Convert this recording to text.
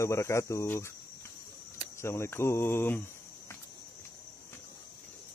Wabarakatuh. Assalamualaikum.